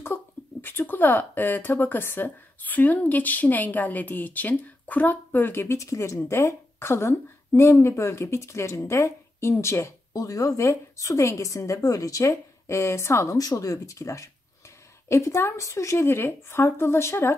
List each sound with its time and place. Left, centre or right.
0.0 s speech: left
10.1 s a woman's voice: left
13.4 s a woman's voice: left